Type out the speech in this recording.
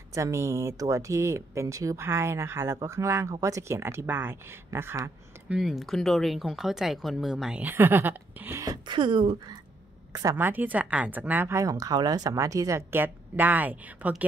จะมีตัวที่เป็นชื่อไพ่นะคะ แล้วก็ข้างล่างเขาก็จะเขียนอธิบายนะคะคุณโดรินคงเข้าใจคนมือใหม่ คือ สามารถที่จะอ่านจากหน้าไพ่ของเขาแล้วสามารถที่จะ get ได้พอ get